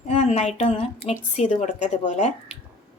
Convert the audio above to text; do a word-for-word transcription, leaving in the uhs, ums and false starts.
നന്നായിട്ടൊന്ന് മിക്സ് ചെയ്ത് കൊടുക്കുക ഇതുപോലെ.